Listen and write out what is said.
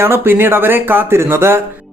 പിന്നീട് അവരെ കാത്തിരുന്നത്.